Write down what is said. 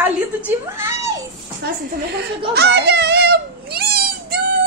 Lindo demais! Nossa, também vou frigobar. Olha eu, lindo!